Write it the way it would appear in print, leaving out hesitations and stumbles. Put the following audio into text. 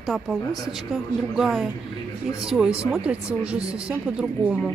Та полосочка другая, и все, и смотрится уже совсем по-другому.